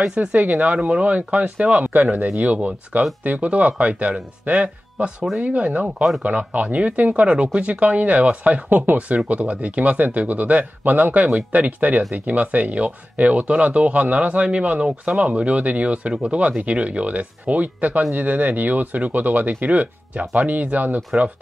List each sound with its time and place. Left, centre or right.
0.0 s speech: right